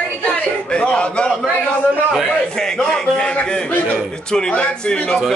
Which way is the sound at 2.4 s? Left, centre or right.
Centre.